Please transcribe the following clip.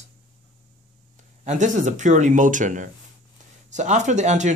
And this is a purely motor nerve. So after the anterior